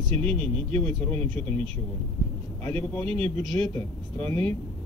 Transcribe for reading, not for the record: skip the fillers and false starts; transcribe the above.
Населения не делается ровным счетом ничего. А для пополнения бюджета страны.